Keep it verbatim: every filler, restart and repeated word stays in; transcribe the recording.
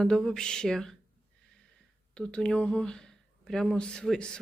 Да вообще. Тут у нього прямо сви...